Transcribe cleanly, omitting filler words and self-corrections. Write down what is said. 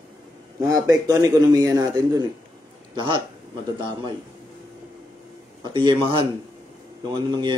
Maapektuhan ekonomiya natin dun eh. Lahat, madadamay. Pati yemahan. Yung ano ng.